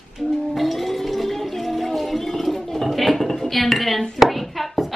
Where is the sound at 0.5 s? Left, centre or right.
Centre.